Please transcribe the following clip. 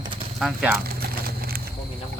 ห่างจาง มันบ่มีน้ำหนัก